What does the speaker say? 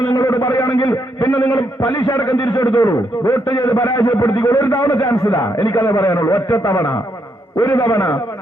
നിങ്ങളോട് പറയുകയാണെങ്കിൽ പിന്നെ നിങ്ങൾ പലിശ അടക്കം തിരിച്ചെടുത്തോളൂ, വോട്ട് ചെയ്ത് പരാജയപ്പെടുത്തിക്കോളൂ. ഒരു തവണ ചാൻസ് ഇതാ, എനിക്കതേ പറയാനുള്ളൂ. ഒറ്റ തവണ, ഒരു തവണ.